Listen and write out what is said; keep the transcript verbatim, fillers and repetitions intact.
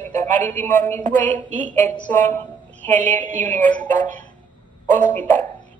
Hospital Marítimo de Midway y Epsom Heller University Hospital.